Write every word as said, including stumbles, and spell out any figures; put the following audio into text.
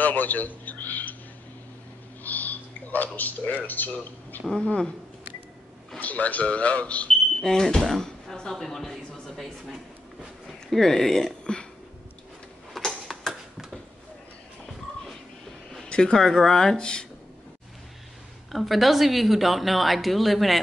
I'm okay. I like those stairs too. Mm-hmm. It's a nice ass house. Ain't it though? I was hoping one of these was a basement. You're an idiot. Two car garage. Um, for those of you who don't know, I do live in